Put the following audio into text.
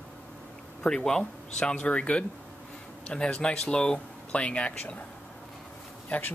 Pretty well, sounds very good, and has nice low playing action. Action.